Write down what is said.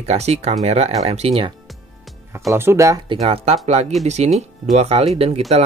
Aplikasi kamera LMC-nya. Nah, kalau sudah, tinggal tap lagi di sini dua kali dan kita